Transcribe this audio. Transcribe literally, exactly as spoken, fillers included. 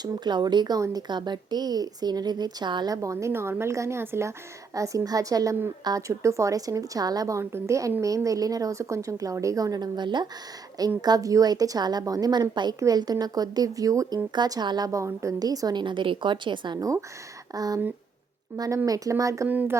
కొంచెం క్లౌడీగా ఉంది కాబట్టి సీనరీ అనేది చాలా బాగుంది. నార్మల్గానే అసలు సింహాచలం ఆ చుట్టూ ఫారెస్ట్ అనేది చాలా బాగుంటుంది. అండ్ మేము వెళ్ళిన రోజు కొంచెం క్లౌడీగా ఉండడం వల్ల ఇంకా వ్యూ అయితే చాలా బాగుంది. మనం పైకి వెళ్తున్న కొద్దీ వ్యూ ఇంకా చాలా బాగుంటుంది. సో నేను అది రికార్డ్ చేశాను. మనం మెట్ల మార్గం ద్వారా.